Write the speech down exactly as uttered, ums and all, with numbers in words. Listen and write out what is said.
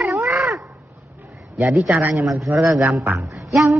Jadi caranya masuk surga gampang. Yang